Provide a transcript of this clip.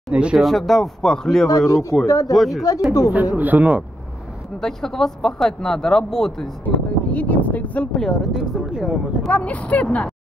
Я тебе сейчас дам в пах левой рукой. Да, хочешь? Не клади. Сынок. На таких, как вас, пахать надо, работать. Это единственный экземпляр, это экземпляр. Вам не стыдно?